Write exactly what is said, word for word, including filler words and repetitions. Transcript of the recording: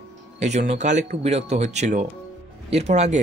এই জন্য কাল একটু বিরক্ত হচ্ছিল। এরপর আগে।